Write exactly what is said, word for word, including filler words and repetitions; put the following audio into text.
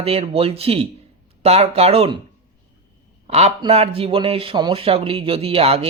বলছি, তার কারণ আপনার জীবনের সমস্যাগুলি যদি আগে।